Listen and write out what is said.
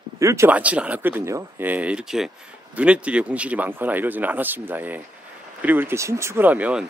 이렇게 많지는 않았거든요. 예, 이렇게 눈에 띄게 공실이 많거나 이러지는 않았습니다. 예. 그리고 이렇게 신축을 하면